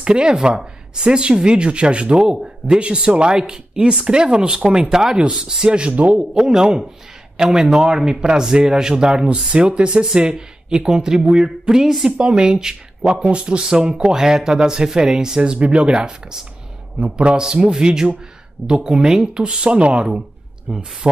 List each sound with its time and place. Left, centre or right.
0.0 s speech: right
17.0 s speech: right
17.4 s speech: centre
20.7 s speech: centre